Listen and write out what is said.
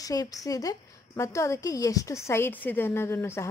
Shapes ಇದೆ ಮತ್ತು ಅದಕ್ಕೆ ಎಷ್ಟು ಸೈಡ್ಸ್ ಇದೆ ಅನ್ನೋದನ್ನು ಸಹ.